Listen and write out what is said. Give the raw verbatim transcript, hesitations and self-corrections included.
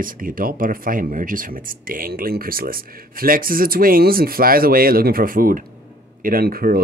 The adult butterfly emerges from its dangling chrysalis, flexes its wings, and flies away looking for food. It uncurls.